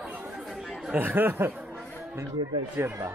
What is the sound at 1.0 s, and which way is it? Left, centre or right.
Speech, right.